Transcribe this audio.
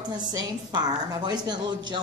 On the same farm. I've always been a little jealous.